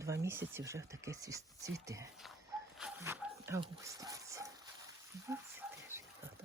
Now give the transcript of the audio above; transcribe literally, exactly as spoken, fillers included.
Два місяці вже таке цвіте. Августівці. Ось теж.